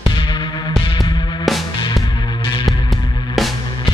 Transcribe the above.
(no speech)